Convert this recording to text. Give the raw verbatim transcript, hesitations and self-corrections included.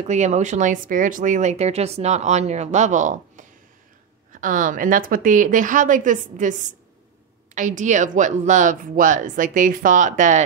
Emotionally, spiritually, like they're just not on your level. Um, and that's what they, they had like this, this idea of what love was. Like they thought that